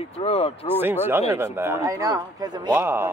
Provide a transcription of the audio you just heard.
Through Seems younger than that. I know, because of me. Wow.